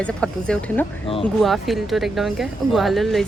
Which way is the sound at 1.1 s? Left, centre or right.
Centre.